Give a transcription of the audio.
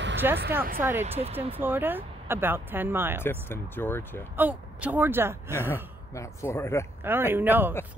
Just outside of Tifton, Florida, about 10 miles. Tifton, Georgia. Oh, Georgia. Not Florida. I don't even know.